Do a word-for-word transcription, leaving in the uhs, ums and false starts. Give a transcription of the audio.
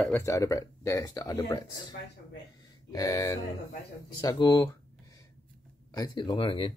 Where's the other bread? There's the other breads. And sago, I think longan again.